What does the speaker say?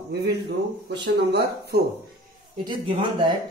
We will do question number 4. It is given that